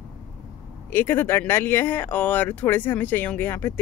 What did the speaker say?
एक अदद अंडा लिया है और थोड़े से हमें चाहिए होंगे यहाँ पे।